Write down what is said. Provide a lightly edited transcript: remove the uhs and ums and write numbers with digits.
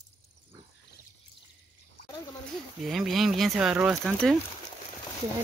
Bien, bien, bien, se agarró bastante.